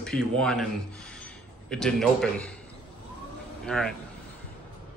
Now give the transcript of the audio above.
P1 and it didn't open. All right.